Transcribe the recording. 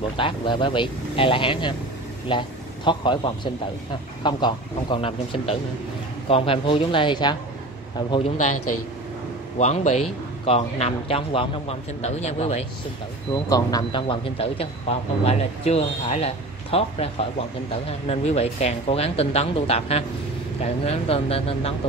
Bồ Tát và với vị A La Hán ha, là thoát khỏi vòng sinh tử ha, không còn nằm trong sinh tử nữa. Còn phàm phu chúng ta thì sao? Phàm phu chúng ta thì vẫn bị còn nằm trong vòng sinh tử nha quý vị, sinh tử vẫn còn nằm trong vòng sinh tử chứ còn không phải là chưa phải là thoát ra khỏi vòng sinh tử ha. Nên quý vị càng cố gắng tinh tấn tu tập ha, càng cố gắng tinh tấn tu.